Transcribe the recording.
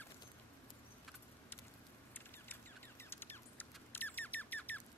(no speech)